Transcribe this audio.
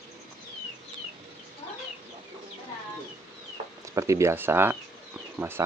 Seperti biasa, masak.